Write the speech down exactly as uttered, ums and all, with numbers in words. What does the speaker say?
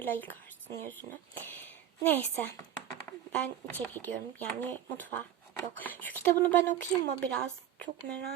Yıkarsın yüzünü. Neyse. Ben içeri gidiyorum. Yani mutfağa. Yok. Şu kitabını ben okuyayım mı biraz? Çok merak.